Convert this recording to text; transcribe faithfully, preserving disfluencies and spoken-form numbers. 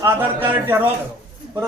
आधार card Xerox. परत.